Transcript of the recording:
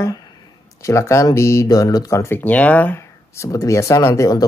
Silakan di download config-nya. Seperti biasa nanti untuk